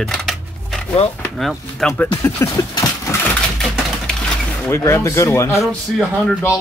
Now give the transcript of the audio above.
Well, dump it. We grabbed the good ones. I don't see $100.